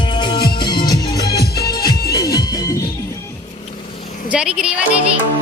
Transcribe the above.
જરીક રેવા દેજી.